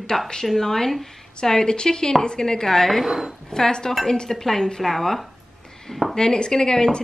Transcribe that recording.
Production line. So the chicken is going to go first off into the plain flour, then it's going to go into